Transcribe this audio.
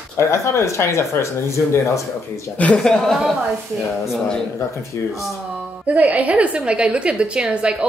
I thought it was Chinese at first, and then you zoomed in, I was like, okay, he's Japanese. Oh, I see. Yeah, that's why I got confused. Oh. Because I had assumed, like, I looked at the chin and I was like, oh,